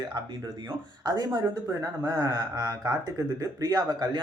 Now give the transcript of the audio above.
அப்படின்றதையும், அதே மாதிரி வந்து பார்த்தீங்கன்னா நம்ம கார்த்திக் வந்துட்டு பிரியாவை கல்யாணம்.